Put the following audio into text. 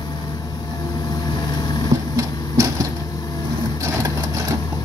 (no speech)